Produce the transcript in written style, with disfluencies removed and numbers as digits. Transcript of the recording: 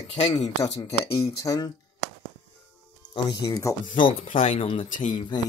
King who doesn't get eaten. Obviously we've got Zog playing on the TV.